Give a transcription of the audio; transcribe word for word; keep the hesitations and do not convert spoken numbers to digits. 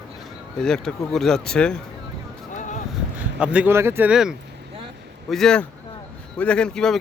এই যে একটা কুকুর যাচ্ছে। আপনি কি ওনাকে চেনেন? ওই যে ওই দেখেন কিভাবে।